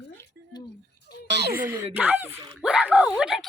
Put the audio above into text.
ও দেখো, ওটা।